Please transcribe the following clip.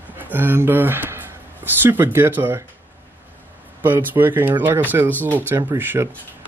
And super ghetto, but it's working. Like I said, this is a little temporary shit.